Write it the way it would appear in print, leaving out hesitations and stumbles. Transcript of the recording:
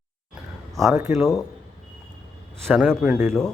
అరకిలో శనగపిండిలో.